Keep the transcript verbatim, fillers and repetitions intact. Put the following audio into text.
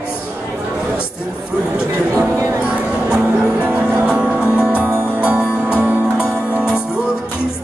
Instead of fruit today. So the kids.